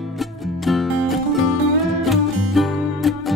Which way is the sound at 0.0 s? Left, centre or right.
Centre.